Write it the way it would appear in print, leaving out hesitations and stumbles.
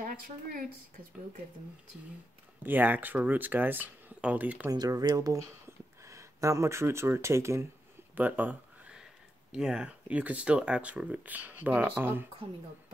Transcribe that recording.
Ask for routes, because we'll give them to you. Yeah, ask for routes, guys. All these planes are available. Not much routes were taken, but yeah, you could still ask for routes. But upcoming.